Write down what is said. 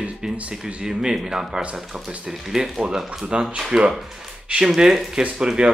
1820 mAh kapasiteli pili, o da kutudan çıkıyor. Şimdi Casper VR.